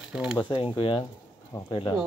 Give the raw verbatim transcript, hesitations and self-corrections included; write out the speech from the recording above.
Gusto mo basahin ko yan? Okay lang.